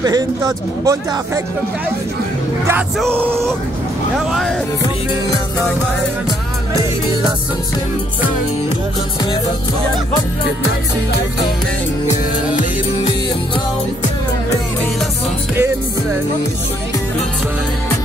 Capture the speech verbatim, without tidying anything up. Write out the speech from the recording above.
Behindert und der Affekt und Geist. Der Zug! Jawohl! Wir fliegen nach Hawaii, Baby, lass uns impfen. Du kannst mir vertrauen. Wir tanzen durch die Menge, leben wie im Traum. Baby, lass uns impfen. Wir zwei.